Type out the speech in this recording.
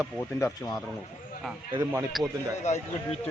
പോത്തിന്റെ ഇറച്ചി മാത്രം കൊടുക്കും. ഇത് മണിപ്പോത്തിന്റെ.